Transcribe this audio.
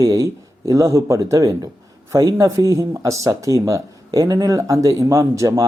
இலகுபடுத்த வேண்டும். ஃபைன்ன ஃபீஹிம் அஸ்-சகீம, ஏனெனில் அந்த இமாம்.